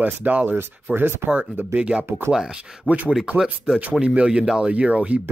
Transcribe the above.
US dollars for his part in the Big Apple Clash, which would eclipse the $20 million euro he